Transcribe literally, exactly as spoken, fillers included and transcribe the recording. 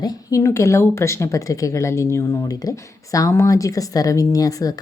ಇನ್ನು ಕೆಲವು ಪ್ರಶ್ನೆ ಪತ್ರಿಕೆಗಳಲ್ಲಿ ನೀವು ನೋಡಿದರೆ ಸಾಮಾಜಿಕ ಸ್ತರವಿನ್ಯಾಸದ.